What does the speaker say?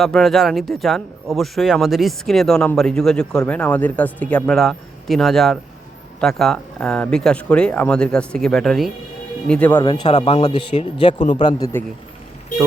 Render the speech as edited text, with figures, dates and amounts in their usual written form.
আপনারা যারা নিতে চান অবশ্যই আমাদের স্ক্রিনে দেওয়া নাম্বারে যোগাযোগ করবেন। আমাদের কাছ থেকে আপনারা 3000 টাকা বিকাশ করে আমাদের কাছ থেকে ব্যাটারি নিতে পারবেন সারা বাংলাদেশের যে কোনো প্রান্ত থেকে। তো।